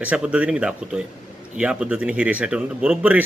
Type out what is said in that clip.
कशा पद्धतीने मी दाखवतोय, या पद्धतीने ही रेषा ठेवणार, बरोबर रेषा.